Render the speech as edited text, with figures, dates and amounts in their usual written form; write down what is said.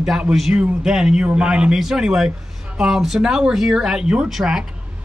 That was you then, and you reminded me. So anyway, so now we're here at your track.